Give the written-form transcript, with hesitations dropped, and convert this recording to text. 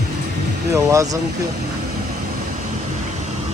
Є лазанки.